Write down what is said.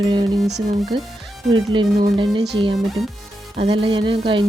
Earnings നമുക്ക് വീട്ടിലിരുന്നു കൊണ്ട് തന്നെ ചെയ്യാൻ പറ്റും. അതല്ല, ഞാൻ കഴിഞ്ഞ